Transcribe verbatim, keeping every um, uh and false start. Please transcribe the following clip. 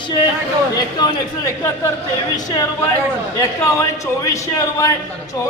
एकावन्न, एकसष्ट, एकाहत्तर, तेवीसशे रुपये, एकावन्न, चोवीसशे रुपये, चोवीस.